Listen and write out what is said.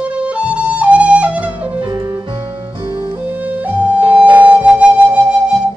(no speech)